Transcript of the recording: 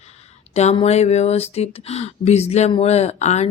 त्यामुळे व्यवस्थित भिजल्यामुळे आणि.